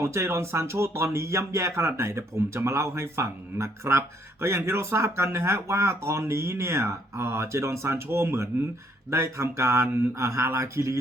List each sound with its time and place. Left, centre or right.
0.0 s speech: right